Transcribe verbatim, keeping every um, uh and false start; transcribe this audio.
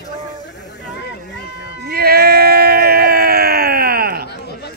Yeah!